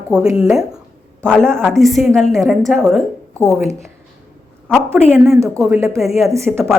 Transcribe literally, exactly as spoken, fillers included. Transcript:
கோவிலில் பல அதிசயங்கள் நிறைஞ்ச ஒரு கோவில். அப்படி என்ன இந்த கோவிலில் பெரிய அதிசயத்தை?